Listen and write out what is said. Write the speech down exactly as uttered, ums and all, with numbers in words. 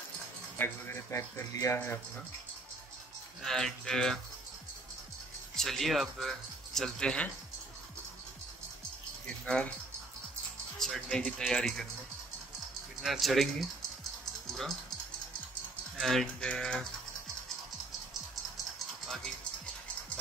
Bag वगैरह pack कर लिया है अपना। एंड चलिए अब चलते हैं गिरनार चढ़ने की तैयारी करने। गिरनार चढ़ेंगे पूरा एंड बाकी।